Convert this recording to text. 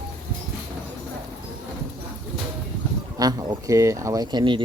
อ่ะโอเค เอาไว้แค่นี้ดี